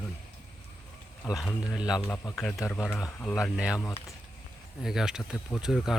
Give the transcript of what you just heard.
আলহামদুলিল্লাহ, আল্লাহ পাকের দরবার, আল্লাহর নেয়ামত। এই গাছটাতে প্রচুর।